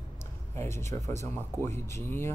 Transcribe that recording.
Aí a gente vai fazer uma corridinha.